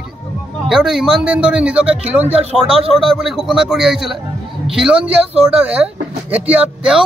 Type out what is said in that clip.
তেওঁতো ইমান দিন ধৰি নিজকে খিলঞ্জীয়াৰ চৰ্দাৰ চৰ্দাৰ বুলি ঘোষণা কৰি আহিছিলে। খিলঞ্জীয়া চৰ্দাৰে এতিয়া তেওঁ।